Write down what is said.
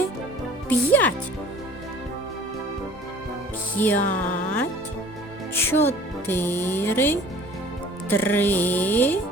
5. 5, 4, 3.